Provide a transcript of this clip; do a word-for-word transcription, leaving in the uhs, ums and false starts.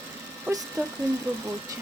Ось так він в роботі.